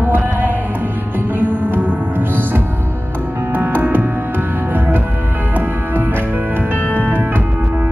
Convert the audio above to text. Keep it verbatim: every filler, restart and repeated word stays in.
Away the new sun.